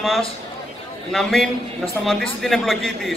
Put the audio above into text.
Μας να σταματήσει την εμπλοκή της.